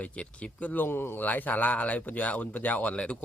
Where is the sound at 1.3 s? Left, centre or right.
Left.